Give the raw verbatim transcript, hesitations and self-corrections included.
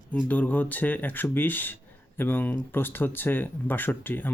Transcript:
দৈর্ঘ্য হচ্ছে একশো বিশ এবং প্রস্থ হচ্ছে বাষট্টি।